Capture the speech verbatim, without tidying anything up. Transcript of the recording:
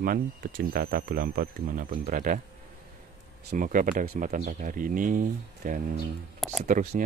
Teman pecinta tabulampot dimanapun berada. Semoga pada kesempatan pagi hari ini dan seterusnya.